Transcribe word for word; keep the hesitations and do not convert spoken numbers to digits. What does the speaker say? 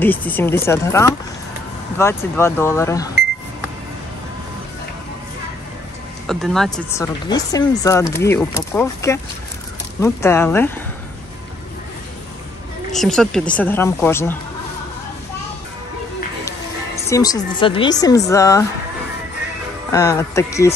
двісті сімдесят грам, двадцять два долари. одинадцять сорок вісім за дві упаковки нутелли. сімсот п'ятдесят грам кожна. сім шістдесят вісім за, е, такі